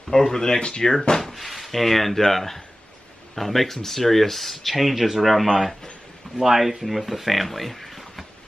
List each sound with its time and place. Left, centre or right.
0.1 s speech: centre
0.6 s speech: left
1.2 s speech: centre